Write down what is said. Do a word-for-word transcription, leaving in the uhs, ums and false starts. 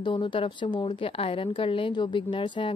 दोनों तरफ से मोड़ के आयरन कर लें। जो बिगनर्स हैं।